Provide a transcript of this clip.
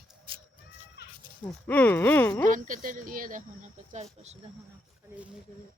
ধান ক্ষেতের ইয়ে দেখো না, চারপাশে দেখো না, খালি নিজের।